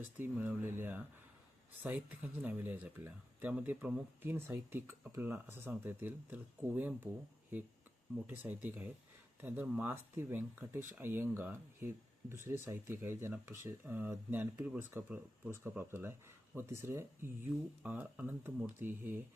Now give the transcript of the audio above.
प्रशस्ती मिळवलेल्या साहित्यिकांची नावे लिहायची आपल्याला. त्यामध्ये प्रमुख तीन साहित्यिक आपल्याला असं सांगता येतील, तर कुवेंपू हे एक मोठे साहित्यिक आहेत. त्यानंतर मास्ती व्यंकटेश अय्यंगार हे दुसरे साहित्यिक आहेत, ज्यांना ज्ञानपीठ पुरस्कार प्राप्त झाला आहे व तिसरे UR Ananthamurthy हे.